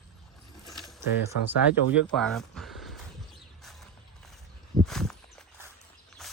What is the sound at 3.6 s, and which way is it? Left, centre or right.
Mechanisms, centre.